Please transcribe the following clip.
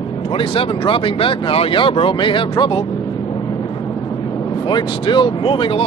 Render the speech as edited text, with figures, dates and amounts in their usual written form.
27 dropping back now. Yarborough may have trouble. Foyt still moving along.